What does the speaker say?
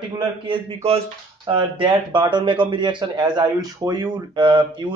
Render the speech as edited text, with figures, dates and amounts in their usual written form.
Particular case because that Barton-McCombie reaction, as I will show you,